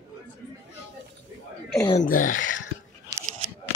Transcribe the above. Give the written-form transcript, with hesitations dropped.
En daar.